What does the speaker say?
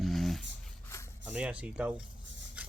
Ano yan, sitaw.